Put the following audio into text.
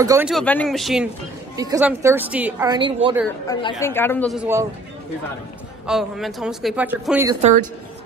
We're going to a vending machine because I'm thirsty and I need water, and I think Adam does as well. Who's Adam? Oh, I meant Thomas Cleopatra Quinny the third.